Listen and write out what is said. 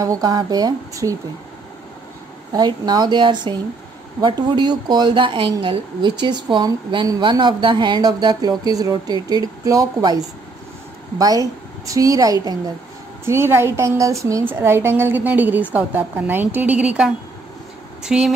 वो कहाँ पे है? 3 पे, right. Now they are saying what would you call the angle which is formed when one of the hand of the clock is rotated clockwise by 3 right angle. 3 right angles means right angle कितने degrees का होता है आपका? 90 degree का। 3।